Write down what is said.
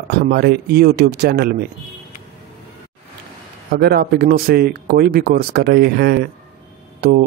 हमारे YouTube channel में। अगर आप इग्नू से कोई भी कोर्स कर रहे हैं तो।